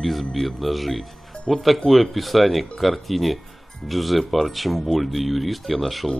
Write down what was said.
Безбедно жить. Вот такое описание к картине Джузеппе Арчимбольдо «Юрист» я нашел.